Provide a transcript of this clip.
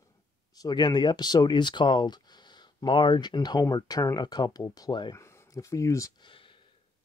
So again, the episode is called Marge and Homer Turn a Couple Play. If we use